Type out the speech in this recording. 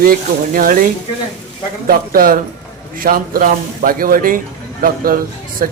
Vivek Honnehalli, doctor Shantaram Bagewadi, doctor.